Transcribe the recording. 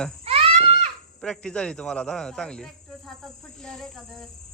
Practice झाली तुम्हाला आता, हा, चांगली. प्रॅक्टिस हातात फुटल्यावर एखाद्या वेळेस.